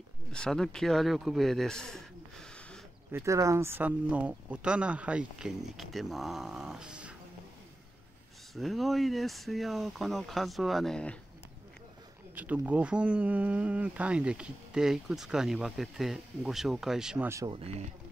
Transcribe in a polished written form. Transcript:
讃岐屋緑兵衛です。ベテランさんのお棚拝見に来てます。すごいですよ、この数はね。ちょっと5分単位で切っていくつかに分けてご紹介しましょうね。